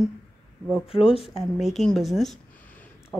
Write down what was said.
Workflows and making business.